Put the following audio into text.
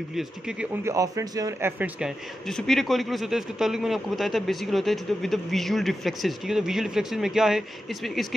ठीक है, कि उनके ऑफरेंट्स और एफरेंट्स क्या हैं। जो सुपीरियर कोलिकुलस होता है उसका ताल्लुक मैंने आपको बताया था बेसिकली होता है with the visual reflexes, ठीक है। तो विजुअल रिफ्लेक्सेस में क्या है, इसके।